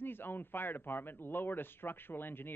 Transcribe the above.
Disney's own fire department lowered a structural engineer.